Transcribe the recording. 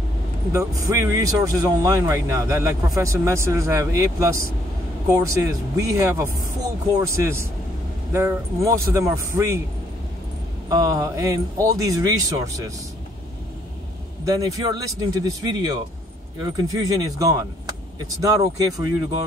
The free resources online right now that like Professor Messers have A+ courses. We have a full courses. Most of them are free, and all these resources. Then if you're listening to this video, your confusion is gone. It's not okay for you to go.